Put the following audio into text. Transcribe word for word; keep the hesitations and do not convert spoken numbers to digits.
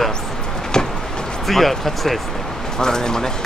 次は勝ちたいですね。また来年もね。